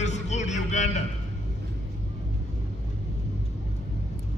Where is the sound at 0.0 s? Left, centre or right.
Left.